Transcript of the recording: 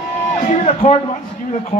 Just give me the chord once. Give me the chord.